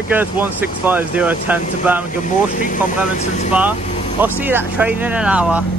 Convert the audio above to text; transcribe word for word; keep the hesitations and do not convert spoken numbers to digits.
Goes one six five zero ten to Birmingham Moor Street from Leamington Spa. I'll see that train in an hour.